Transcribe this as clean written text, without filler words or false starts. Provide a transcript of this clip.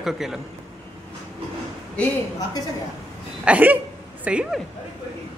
अकेला। ए आ कैसे गया? अरे सही में।